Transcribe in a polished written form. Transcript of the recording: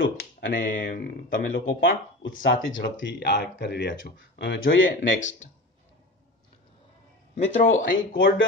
અને તમે લોકો પણ ઉત્સાહથી ઝડપથી આ કરી રહ્યા છો. જોઈએ નેક્સ્ટ. મિત્રો, અહીં કોડ.